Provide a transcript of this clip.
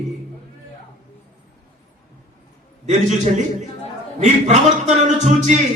దేన్ని చూచండి? నీ ప్రవర్తనను చూచి.